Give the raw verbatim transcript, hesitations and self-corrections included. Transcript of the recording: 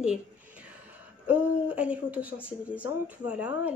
الليل. Euh, elle est photosensibilisante, voilà.